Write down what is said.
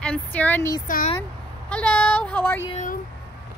Ancira Nissan. Hello, how are you?